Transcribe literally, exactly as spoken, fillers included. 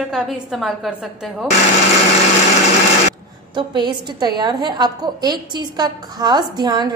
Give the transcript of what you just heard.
का भी इस्तेमाल कर सकते हो। तो पेस्ट तैयार है। आपको एक चीज़ का खास ध्यान।